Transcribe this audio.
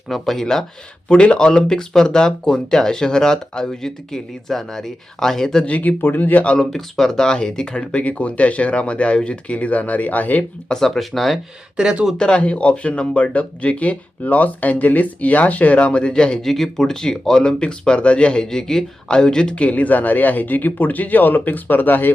पहिला, पुढील ऑलिम्पिक स्पर्धा कोणत्या शहरात आयोजित केली जाणारी आहे? तर जी की पुढील जी ऑलिम्पिक स्पर्धा आहे ती खालीलपैकी कोणत्या शहरामध्ये आयोजित केली जाणारी आहे असा प्रश्न आहे. तर याचं उत्तर आहे ऑप्शन नंबर ड, जे की लॉस अँजेलिस या शहरामध्ये जे आहे जी की पुढची ऑलिम्पिक स्पर्धा जी आहे जी की आयोजित केली जाणारी आहे. जी की पुढची जी ऑलिम्पिक स्पर्धा आहे.